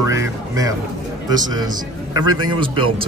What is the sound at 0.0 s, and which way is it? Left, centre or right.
Speech, centre.